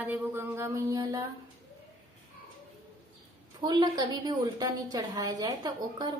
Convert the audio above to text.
देबो गंगा मैया ला। फूल ला कभी भी उल्टा नहीं चढ़ाया जाए, तो ओकर।